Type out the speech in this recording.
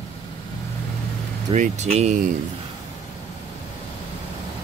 318.